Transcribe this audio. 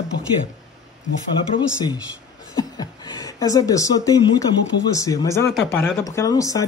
Por quê? Vou falar pra vocês. Essa pessoa tem muito amor por você, mas ela tá parada porque ela não sabe.